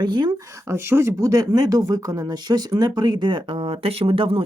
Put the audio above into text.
Щось буде недовиконано, щось не прийде, те, що ми давно.